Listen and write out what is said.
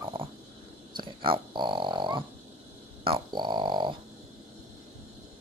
Say outlaw, outlaw.